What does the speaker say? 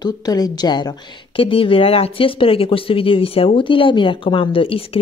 Tutto leggero. Che dirvi ragazzi, io spero che questo video vi sia utile, mi raccomando iscrivetevi.